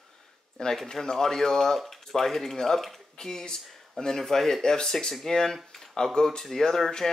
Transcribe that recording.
And I can turn the audio up by hitting the up keys. And then if I hit F6 again, I'll go to the other channel.